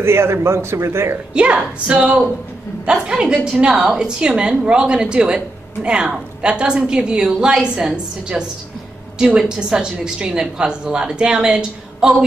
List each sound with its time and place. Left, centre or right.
0.0 s a man's voice: right
1.3 s speech: centre